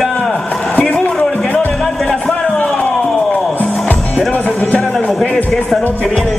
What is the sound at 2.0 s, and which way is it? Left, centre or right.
Music, centre.